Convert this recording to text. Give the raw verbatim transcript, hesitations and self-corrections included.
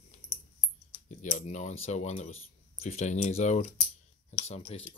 Get the odd nine cell one that was fifteen years old. Had some piece of